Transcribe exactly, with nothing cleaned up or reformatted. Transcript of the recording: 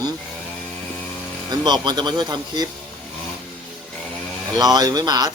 มันบอกมันจะมาช่วยทำคลิป รอยังไม่มา。